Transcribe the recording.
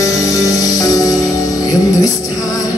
In this time.